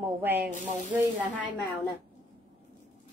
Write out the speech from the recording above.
Màu vàng, màu ghi là hai màu nè.